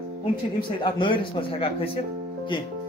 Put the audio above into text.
یِم چھِنہٕ اَمہِ سۭتۍ اَتھ نٲرِس منٛز ہٮ۪کان کھٔسِتھ کینٛہہ۔